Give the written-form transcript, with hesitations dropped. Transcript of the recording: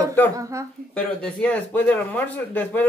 Doctor. Ajá. Pero decía después del almuerzo, después.